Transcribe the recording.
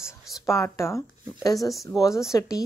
Sparta was a city